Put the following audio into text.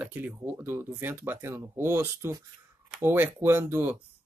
Do vento batendo no rosto, ou é quando